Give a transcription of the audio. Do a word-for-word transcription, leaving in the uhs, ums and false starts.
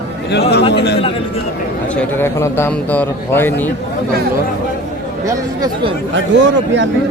আচ্ছা, এটার এখনো দাম দর হয়নি বললো।